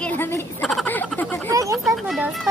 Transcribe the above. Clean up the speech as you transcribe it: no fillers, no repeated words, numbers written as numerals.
Lamisa. Murag instant noodles.